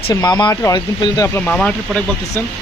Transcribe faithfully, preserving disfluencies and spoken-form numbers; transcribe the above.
মামা আর্টের অনেকদিন পর্যন্ত আপনার মামা আর্টের প্রোডাক্ট বলতেছেন।